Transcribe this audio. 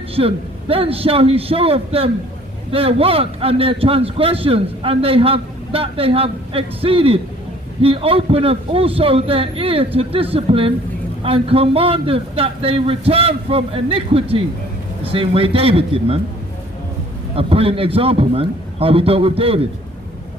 Then shall he show of them their work and their transgressions, and that they have exceeded. He openeth also their ear to discipline, and commandeth that they return from iniquity. The same way David did, man. A brilliant example, man, how we dealt with David.